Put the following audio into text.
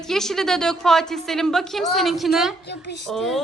Yeşili de dök Fatih Selim. Bakayım seninkine. Yapıştı.